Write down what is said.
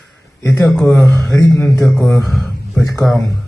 Я дякую рідним, дякую батькам.